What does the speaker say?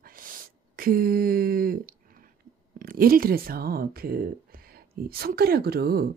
예를 들어서 손가락으로.